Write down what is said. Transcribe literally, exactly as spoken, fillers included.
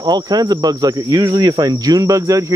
All kinds of bugs like it. Usually you find June bugs out here.